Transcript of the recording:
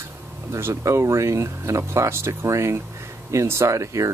There's an O-ring and a plastic ring inside of here.